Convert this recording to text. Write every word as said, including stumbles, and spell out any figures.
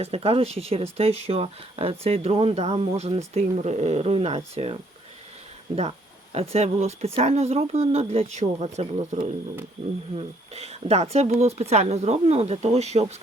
Чесно кажучи, через те, що е, цей дрон, да, може нести їм ру- руйнацію. Да. А це було спеціально зроблено для чого це було зроблено? Угу. Да, це було спеціально зроблено для того, щоб